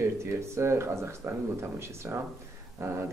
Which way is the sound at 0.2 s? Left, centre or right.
Right.